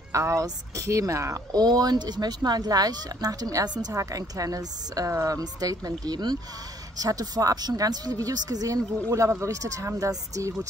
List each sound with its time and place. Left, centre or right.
0.1 s speech: right
7.0 s speech: right